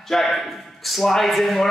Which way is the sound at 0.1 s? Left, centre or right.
Centre.